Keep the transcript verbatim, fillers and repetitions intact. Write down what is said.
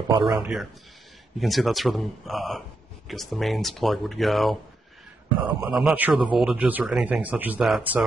Bought around here. You can see that's where the, uh, I guess the mains plug would go. Um, and I'm not sure the voltages or anything such as that, so.